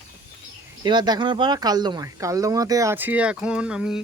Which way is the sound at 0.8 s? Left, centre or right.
Centre.